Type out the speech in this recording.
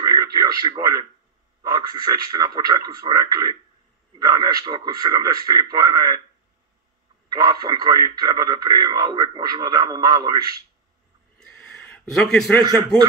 Igrati još i bolje. Ako se sećate, na početku smo rekli da nešto oko 73 poena je plafon koji treba da primimo, a uvek možemo da damo malo više. Zoki, srećan put.